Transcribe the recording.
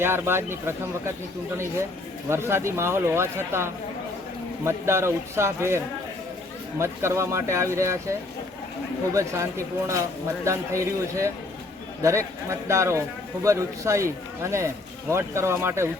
ત્યારબાદની પ્રથમ વખતની ચૂંટણી છે. વરસાદી માહોલ હોવા છતાં મતદારો ઉત્સાહભેર મત કરવા માટે આવી રહ્યા છે. ખૂબ જ શાંતિપૂર્ણ મતદાન થઈ રહ્યું છે. દરેક મતદારો ખૂબ જ ઉત્સાહી અને વોટ કરવા માટે.